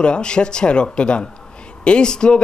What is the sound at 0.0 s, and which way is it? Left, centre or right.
Speech, left.